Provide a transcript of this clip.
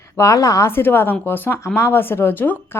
వాళ్ళ ఆశీర్వాదం కోసం అమావాస్య రోజు.